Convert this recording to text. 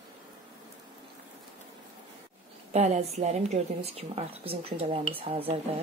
Bəli, əzizlərim, gördüyünüz kimi artıq bizim kündələrimiz hazırdır.